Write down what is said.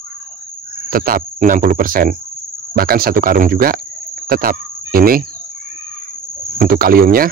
tetap 60%. Bahkan satu karung juga tetap. Ini untuk kaliumnya.